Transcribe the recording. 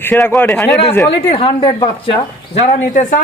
সেরা কোয়ালিটি 100 কোয়ালিটির 100 বাচ্চা যারা নিতে চান।